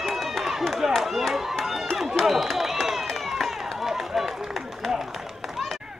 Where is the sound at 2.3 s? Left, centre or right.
Centre.